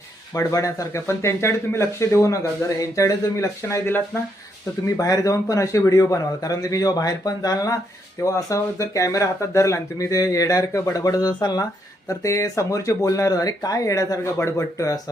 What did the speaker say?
बडबडण्यासारखं. पण त्यांच्याकडे तुम्ही लक्ष देऊ नका. जर ह्यांच्याकडे जर तुम्ही लक्ष नाही दिलात ना, तर तुम्ही बाहेर जाऊन पण असे व्हिडिओ बनवाल. कारण तुम्ही जेव्हा बाहेर पण जाल ना, तेव्हा असं जर कॅमेरा हातात धरला आणि तुम्ही ते येड्यासारखं बडबडत असाल ना, तर ते समोरचे बोलणार, अरे काय येड्यासारखं बडबडतोय असं.